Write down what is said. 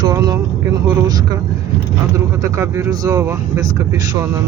Капюшоном кенгурушка, а друга така бірюзова, без капюшона.